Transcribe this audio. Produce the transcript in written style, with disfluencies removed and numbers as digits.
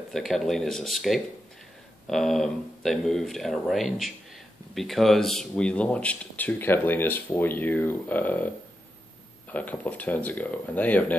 The Catalinas escape. They moved out of range because we launched two Catalinas for you a couple of turns ago, and they have now